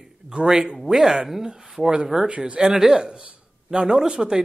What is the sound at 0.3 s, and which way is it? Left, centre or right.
A man's voice, centre.